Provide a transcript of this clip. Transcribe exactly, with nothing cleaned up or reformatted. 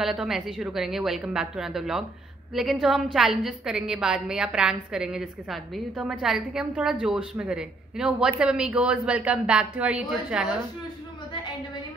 वाला तो हम ऐसे ही शुरू करेंगे, welcome back to another vlog. लेकिन जो हम चैलेंजेस करेंगे बाद में या प्रैंक्स करेंगे जिसके साथ भी, तो मैं चाह रही थी कि हम थोड़ा जोश में करें। You know what's up amigos, welcome back to our YouTube channel. शुरू शुरू में होता है, एंड में नहीं।